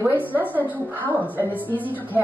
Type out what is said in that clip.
It weighs less than 2 pounds and is easy to carry.